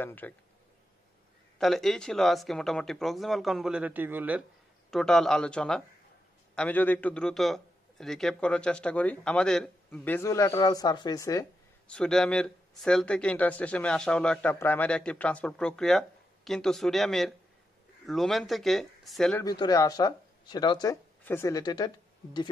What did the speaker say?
Drug. তাহলে এই ছিল আজকে মোটামুটি প্রক্সিমাল কনভলিউটেড টিউবিউলের টোটাল আলোচনা। আমি যদি একটু দ্রুত রিক্যাপ করার চেষ্টা করি, আমাদের বেজোল্যাটারাল সারফেসে সোডিয়ামের সেল থেকে ইন্টারস্টিশিয়ামে আসা হলো একটা primary active transport প্রক্রিয়া, কিন্তু সোডিয়ামের লুমেন থেকে সেলের ভিতরে আসা সেটা হচ্ছে ফেসিলিটেটেড।